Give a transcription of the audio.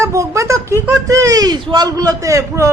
বকবে তো, কি করছিস ওয়ালগুলোতে পুরো।